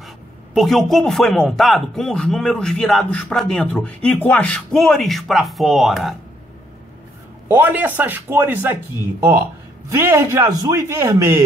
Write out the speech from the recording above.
Porque o cubo foi montado com os números virados para dentro e com as cores para fora. Olha essas cores aqui, ó. Verde, azul e vermelho.